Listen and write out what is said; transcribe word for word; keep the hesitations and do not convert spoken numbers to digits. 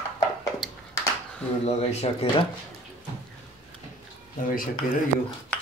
यो लगाइसकेर लगाइसकेर यो।